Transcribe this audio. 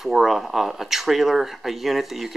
For a trailer, a unit that you can